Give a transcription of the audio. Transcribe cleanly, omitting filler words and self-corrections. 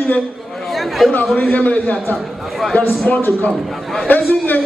Niile ụnụ ahụrụ ihe mere ihe taa. There is more to come. Ezinne.